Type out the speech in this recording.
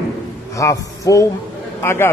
Rafou.